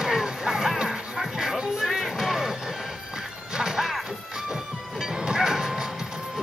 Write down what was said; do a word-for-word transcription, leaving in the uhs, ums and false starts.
I can't believe it!